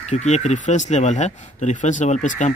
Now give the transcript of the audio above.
क्योंकि एक reference level है तो रेफरेंस लेवल पे इसका हम।